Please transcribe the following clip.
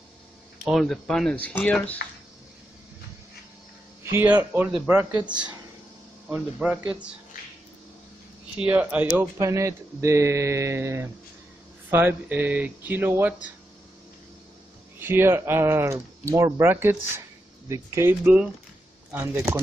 All the panels here. Here all the brackets, all the brackets. Here I open it the 5 kilowatt. Here are more brackets, the cable and the